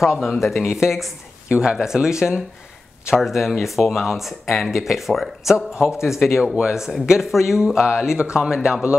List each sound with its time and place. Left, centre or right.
0.2 s speech: centre
1.5 s speech: centre